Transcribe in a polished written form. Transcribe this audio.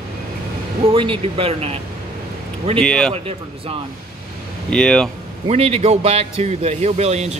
Well, we need to do better than that. We need to come up with a different design. Yeah. We need to go back to the hillbilly.